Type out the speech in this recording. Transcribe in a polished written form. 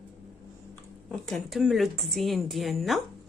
وكنكملوا التزيين ديالنا.